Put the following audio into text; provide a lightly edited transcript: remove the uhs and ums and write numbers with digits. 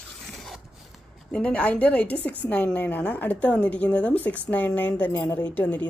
അതിന്റെ റേറ്റ് 699 ആണ്. അടുത്ത വന്നിരിക്കുന്നതും 699 തന്നെയാണ് റേറ്റ് വന്നിരിക്കുന്നത്.